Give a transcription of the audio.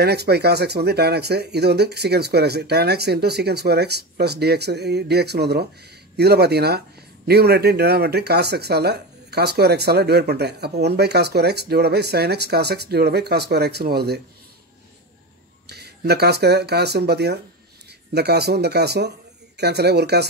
Tan x by cos x வந்து tan x, இது வந்து secant square x, tan x into secant square x plus dx டிஎக்ஸ்னு வந்துடும். இதில் பார்த்தீங்கன்னா numerator denominator cos எக்ஸால், cos square எக்ஸால் divide பண்ணுறேன். அப்போ 1 by cos square x divide by sin x cos x divide by cos square எக்ஸ்னு வருது. இந்த காசும் பார்த்தீங்கன்னா இந்த காசும் இந்த காசும் கேன்சல் ஆகி ஒரு காசு.